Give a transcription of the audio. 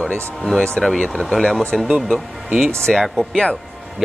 Nuestra billetera. Entonces le damos en Dubdo y se ha copiado.